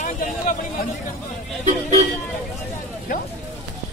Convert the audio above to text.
क्या?